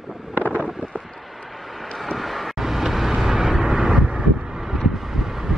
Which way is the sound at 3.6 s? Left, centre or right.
Right.